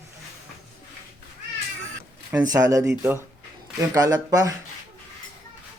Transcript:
Ang sala dito. Yung kalat pa.